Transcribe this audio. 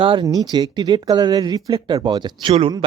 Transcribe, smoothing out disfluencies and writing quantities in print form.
তার নিচে একটি রেড কালারের রিফ্লেক্টর পাওয়া যাচ্ছে। চলুন।